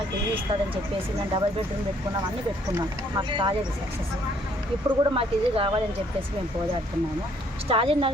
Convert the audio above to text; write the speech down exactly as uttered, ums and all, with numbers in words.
మాకు ఇల్లు ఇస్తుందని చెప్పేసి మేము డబల్ బెడ్రూమ్ పెట్టుకున్నాం, అన్నీ పెట్టుకున్నాం. మాకు కాలేదు సక్సెస్. ఇప్పుడు కూడా మాకు ఇది కావాలని చెప్పేసి మేము పోరాడుతున్నాము. స్టాలిన్.